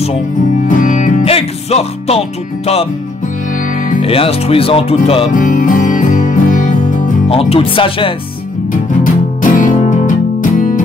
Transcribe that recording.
Exhortant tout homme et instruisant tout homme en toute sagesse.